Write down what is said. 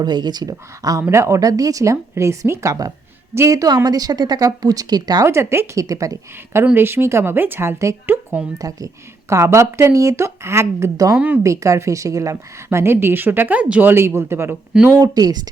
হয়ে গেছিলো। আমরা অর্ডার দিয়েছিলাম রেশমি কাবাব, যেহেতু আমাদের সাথে থাকা পুচকেটাও যাতে খেতে পারে, কারণ রেশমি কাবাবে ঝালটা একটু কম থাকে। কাবাবটা নিয়ে তো একদম বেকার ফেসে গেলাম, মানে 150 টাকা জলেই বলতে পারো, নো টেস্ট।